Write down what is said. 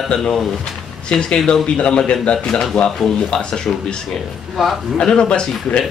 Tanong, since kayo daw ang pinakamaganda at pinakagwapong mukha sa showbiz ngayon, ano na ba secret?